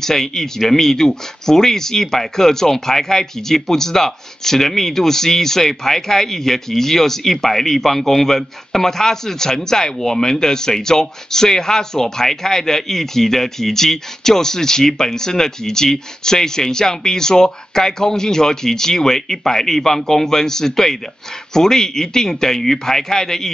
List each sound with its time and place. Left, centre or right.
0.0 s speech: centre